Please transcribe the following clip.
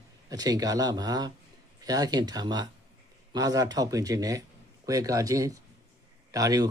အချိန်ကာလမှာဘုရားခင်ထံမှမစထောက်ပံ့ခြင်းနဲ့ကွယ်ကာခြင်းဒါတွေကို။